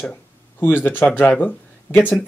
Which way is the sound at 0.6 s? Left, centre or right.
Left.